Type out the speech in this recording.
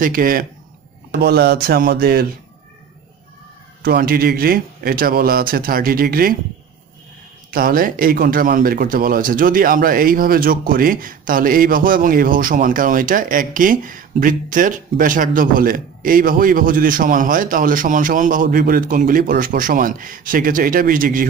থেকে বলা আছে আমাদের 20 ডিগ্রি, এটা বলা আছে 30 ডিগ্রি। তাহলে এই কোণটার মান বের করতে বলা হয়েছে। যদি আমরা এইভাবে যোগ করি তাহলে এই বাহু এবং এই বাহু সমান, কারণ এটা একই বৃত্তের ব্যাসার্ধ বলে। এই বাহু এই বাহু যদি সমান হয় তাহলে সমান সমান বাহুর বিপরীত কোণগুলি পরস্পর সমান, সেক্ষেত্রে এটা 20 ডিগ্রি।